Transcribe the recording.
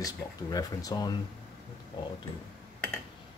This block to reference on or to.